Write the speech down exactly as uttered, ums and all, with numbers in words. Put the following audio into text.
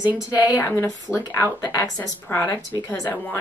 Today, I'm going to flick out the excess product because I want